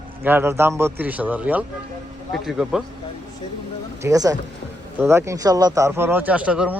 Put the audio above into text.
গাড়িটার দাম 32,000 রিয়াল বিক্রি করবো, ঠিক আছে। তো যাক ইনশাল্লাহ তারপরও চেষ্টা করবো।